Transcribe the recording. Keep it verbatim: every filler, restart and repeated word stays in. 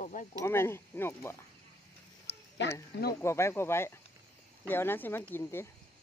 ว่าแม่นนกบ่ จ้ะนก กลัวไว้กลัวไว้ เดี๋ยวนั้นสิมากินติ